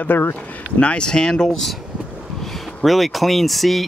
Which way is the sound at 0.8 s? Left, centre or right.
Left.